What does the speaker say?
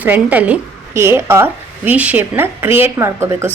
ಫ್ರಂಟಲ್ಲಿ A R V ಶೇಪ್ನ create ಮಾಡ್ಕೋಬೇಕು.